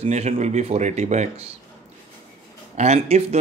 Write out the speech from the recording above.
Destination will be 480 by x. And if the